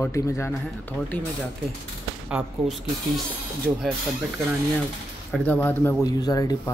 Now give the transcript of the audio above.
Authority में जाना है। अथॉरिटी में जाके आपको उसकी फ़ीस जो है सबमिट करानी है। फरीदाबाद में वो यूज़र आईडी।